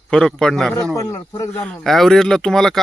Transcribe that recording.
फरक पडणार. फरक पडणार, फरक जाणवणार. ॲव्हरेजला तुम्हाला.